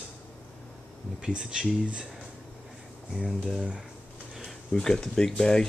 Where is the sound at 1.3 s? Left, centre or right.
Centre.